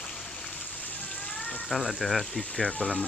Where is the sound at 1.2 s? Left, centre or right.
Left.